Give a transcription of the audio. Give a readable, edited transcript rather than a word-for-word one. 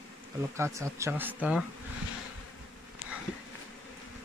Pe locația aceasta.